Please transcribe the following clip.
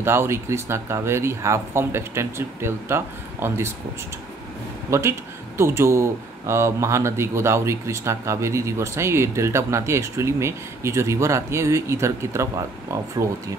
Godavari, Krishna, Kaveri have formed extensive delta on this coast. Got it? तो जो Mahanadi, Godavari, Krishna, Kaveri reverse हैं, ये delta बनाती है। एक्चुअली में ये जो रिवर आती है ये इधर की तरफ फ्लो होती है।